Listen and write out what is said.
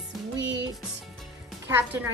Sweet Captain.